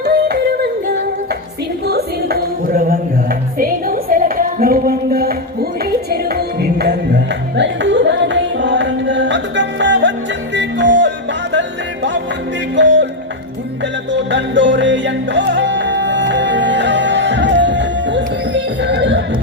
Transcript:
తెరువంగా సినుకు సినుకు కురవంగా సేను సెలక నవ్వంగా ఊరి చెరువు నిండంగా బలుగు వాగై పారంగా. బతుకమ్మ వచ్చింది కోల్, బాధల్ని బాపుంది కోల్, గుండెలతో దండోరే ఎండో. పూసింది సూడు.